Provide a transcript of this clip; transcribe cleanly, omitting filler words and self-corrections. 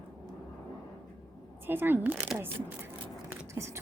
세 장이 들어있습니다. 그래서.